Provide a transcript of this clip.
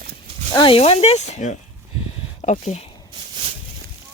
Oh, you want this? Yeah. Okay.